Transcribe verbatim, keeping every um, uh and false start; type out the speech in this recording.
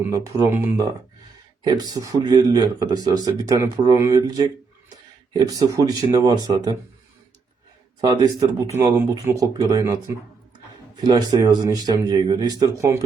Programında hepsi full veriliyor arkadaşlar. Size bir tane program verilecek. Hepsi full içinde var zaten. Sadece ister boot'unu alın, boot'unu kopyalayın atın. Flash'ta yazın işlemciye göre. İster komple.